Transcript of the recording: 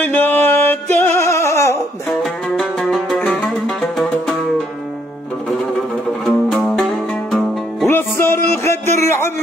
آدم. ولا صار الغدر عم.